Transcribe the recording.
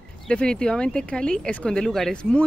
Definitivamente Cali esconde lugares muy